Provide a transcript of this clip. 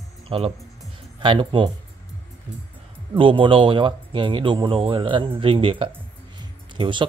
Volume, hai nút nguồn, dual mono nha bác, nghe nghĩ dual mono là đánh riêng biệt á, hiệu suất.